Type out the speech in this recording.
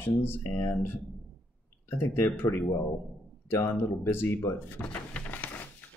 And I think they're pretty well done, a little busy, but.